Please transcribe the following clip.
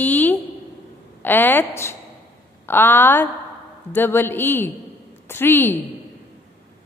T H R E E 3.